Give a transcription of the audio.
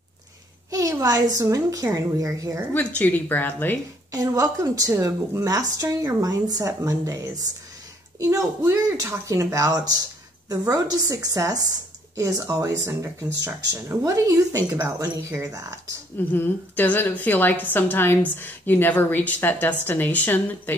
Hey, Wise Woman, Karen Weir here. With Judy Bradley. And welcome to Mastering Your Mindset Mondays. You know, we're talking about the road to success is always under construction. And what do you think about when you hear that? Mm-hmm. Doesn't it feel like sometimes you never reach that destination, that